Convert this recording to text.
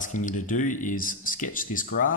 Asking you to do is sketch this graph.